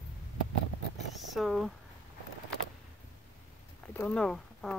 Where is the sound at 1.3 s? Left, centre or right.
Centre.